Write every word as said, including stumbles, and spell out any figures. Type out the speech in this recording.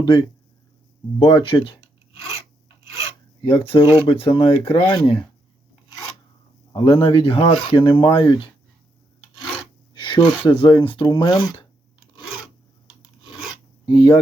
Люди бачать, як це робиться на екрані, але навіть гадки не мають, що це за інструмент і як.